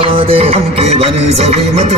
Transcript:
वादे हम के बने सभी मत।